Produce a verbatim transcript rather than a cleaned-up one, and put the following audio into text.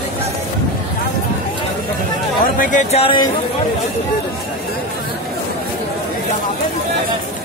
सौ रुपے کے چار۔